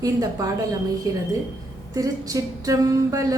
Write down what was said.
இந்த பாடல் அமைகிறது. திருச்சிற்றம்பலம்.